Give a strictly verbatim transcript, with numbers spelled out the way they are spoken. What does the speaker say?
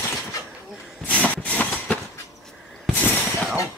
Now.